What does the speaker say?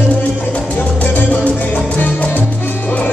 Yo te me maté.